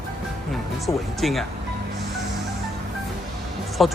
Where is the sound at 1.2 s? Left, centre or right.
Centre.